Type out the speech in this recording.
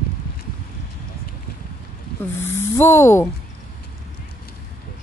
Veau.